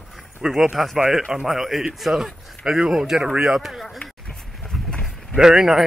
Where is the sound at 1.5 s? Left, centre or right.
Centre.